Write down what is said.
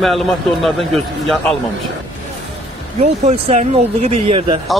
Məlumat da onlardan almamışam. Yol polislərinin olduğu bir yerdə.